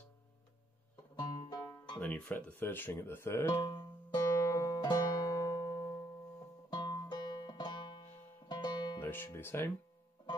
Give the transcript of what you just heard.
And then you fret the third string at the third. And those should be the same.